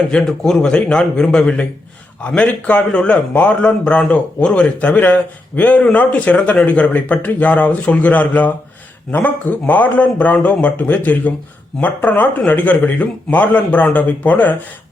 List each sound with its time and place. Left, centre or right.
0.1 s a man's voice: centre